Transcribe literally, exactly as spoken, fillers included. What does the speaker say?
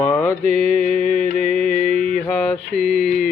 তোমাদের এই হাসি।